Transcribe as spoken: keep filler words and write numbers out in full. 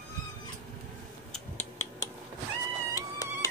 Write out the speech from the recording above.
(no speech)